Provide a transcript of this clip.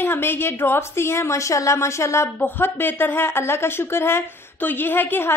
हमें ये ड्रॉप्स दी हैं, माशाल्लाह माशाल्लाह बहुत बेहतर है, अल्लाह का शुक्र है। तो ये है कि हर